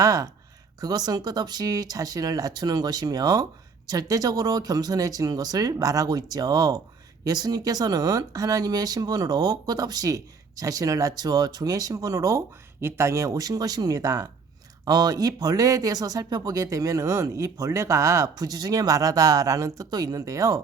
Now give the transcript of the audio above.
그것은 끝없이 자신을 낮추는 것이며 절대적으로 겸손해지는 것을 말하고 있죠. 예수님께서는 하나님의 신분으로 끝없이 자신을 낮추어 종의 신분으로 이 땅에 오신 것입니다. 이 벌레에 대해서 살펴보게 되면은 이 벌레가 부지중에 말하다라는 뜻도 있는데요.